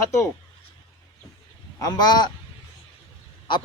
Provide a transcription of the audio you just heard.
खातो आंबा.